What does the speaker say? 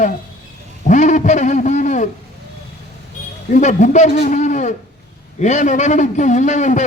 கூலிப்படைகள் மீது, இந்த குண்டர்கள் மீது ஏன் நடவடிக்கை இல்லை என்ற.